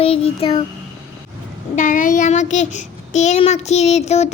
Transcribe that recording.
দিত, দাদাই আমাকে তেল মাখিয়ে দিত।